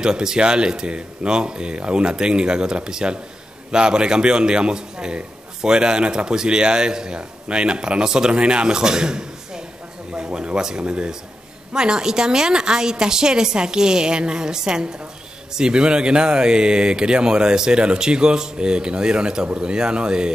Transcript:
Especial, ¿no? Alguna técnica que otra especial, dada por el campeón, digamos, fuera de nuestras posibilidades, o sea, para nosotros no hay nada mejor. Sí, por supuesto. Bueno, básicamente eso. Bueno, y también hay talleres aquí en el centro. Sí, primero que nada queríamos agradecer a los chicos que nos dieron esta oportunidad, ¿no? De